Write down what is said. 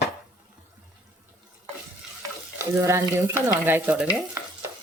இது ஒரு 5 நிமிஷம் அந்த வெங்காயத்தோடவே.